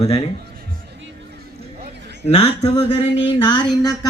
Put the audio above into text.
બધાને. નાથ વગરની નારી.